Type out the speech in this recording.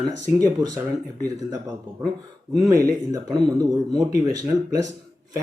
Singapore 7 எப்படி இருக்குன்னு தான் பார்க்க போகிறோம். உண்மையிலே இந்த படம் வந்து ஒரு மோட்டிவேஷனல் ப்ளஸ்.